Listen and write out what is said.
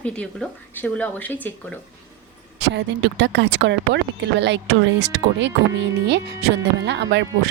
ভিডিওগুলো, সেগুলো অবশ্যই চেক করো। সারাদিন টুকটাক কাজ করার পর বিকেলবেলা একটু রেস্ট করে ঘুমিয়ে নিয়ে সন্ধেবেলা আবার বসে।